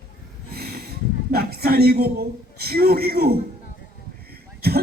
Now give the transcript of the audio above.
낙산이고 지옥이고.